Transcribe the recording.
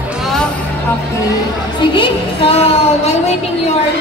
Ah, okay. Sige, so while waiting your